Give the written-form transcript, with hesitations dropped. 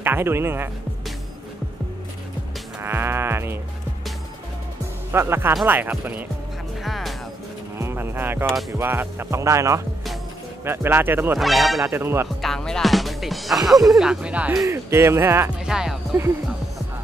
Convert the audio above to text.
กางให้ดูนิดนึงฮะ นี่ ราคาเท่าไหร่ครับตัวนี้ 1,500ครับ 1,500ก็ถือว่าจับต้องได้เนาะ เวลาเจอตำรวจทำไงครับเวลาเจอตำรวจ กางไม่ได้ครับมันติดกางไม่ได้ เกมนะฮะ ไม่ใช่ครับต้องสภาพ